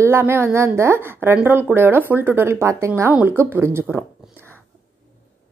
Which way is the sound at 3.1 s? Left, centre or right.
Right.